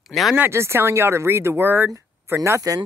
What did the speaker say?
Now, I'm not just telling y'all to read the word for nothing.